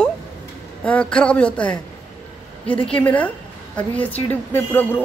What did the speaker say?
ख़राब हो जाता है। ये देखिए मेरा अभी ये सीड में पूरा ग्रो।